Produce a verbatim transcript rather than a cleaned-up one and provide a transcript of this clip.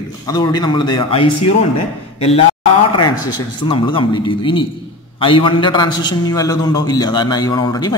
അതോടുകൂടി നമ്മൾ ഐ സീറോന്റെ എല്ലാ ട്രാൻസിഷൻസും നമ്മൾ കംപ്ലീറ്റ് ചെയ്തു. ഇനി ഐ വണ്ണിന്റെ ട്രാൻസിഷൻ ഇനി വല്ലതും ഉണ്ടോ? ഇല്ല, കാരണം I one already.